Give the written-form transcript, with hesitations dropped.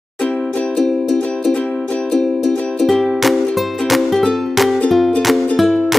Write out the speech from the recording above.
(no speech)